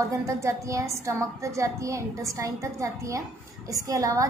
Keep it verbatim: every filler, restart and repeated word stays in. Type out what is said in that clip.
Organ तक जाती है, स्टमक तक जाती है, इंटेस्टाइन तक जाती है। इसके अलावा।